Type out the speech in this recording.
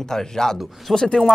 Avantajado. Se você tem uma